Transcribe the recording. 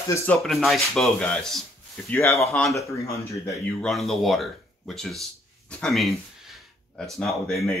This up in a nice bow, guys. If you have a Honda 300 that you run in the water, which is, I mean, that's not what they made.